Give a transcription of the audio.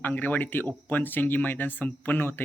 आंग्रेवाडी ते ओपन जंगी मैदान संपन्न होते.